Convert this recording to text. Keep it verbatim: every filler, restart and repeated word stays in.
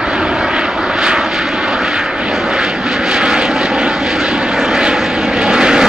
(no speech)